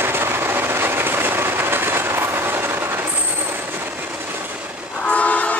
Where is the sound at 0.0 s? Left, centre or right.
Right.